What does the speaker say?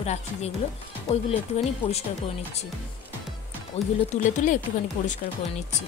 রাখি যেগুলো, ওইগুলো একটুখানি পরিষ্কার করে নিচ্ছি, ওইগুলো তুলে তুলে একটুখানি পরিষ্কার করে নিচ্ছি।